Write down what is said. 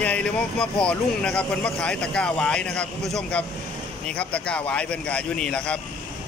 หรือมาผ่อลุงนะครับเพิ่นมาขายตะกร้าหวายนะครับคุณผู้ชมครับ นี่ครับตะกร้าหวายเพิ่นก็อยู่นี่แหละครับ